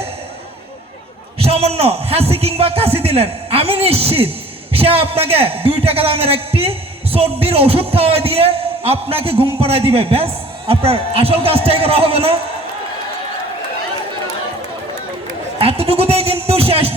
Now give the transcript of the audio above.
সামান্য হাসি কিংবা কাশি দিলেন, আমি নিশ্চিত সে আপনাকে 2 টাকা দামের একটি সর্দির ওষুধ খাওয়াই দিয়ে আপনাকে ঘুম পাড়ায় দিবে। ব্যাস, আপনার আসল কাজটাই করা হবে না। এতটুকুতেই কিন্তু শেষ।